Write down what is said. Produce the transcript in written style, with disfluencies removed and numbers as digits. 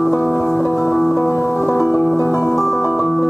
(no speech)